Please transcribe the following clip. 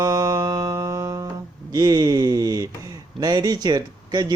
เย่ ในที่สุดก็